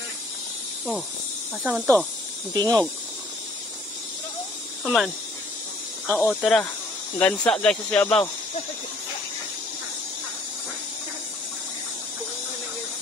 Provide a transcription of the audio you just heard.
Oh, asa man to? Ang tingog. Aman. Oo, tara. Gansa guys sa Siabaw.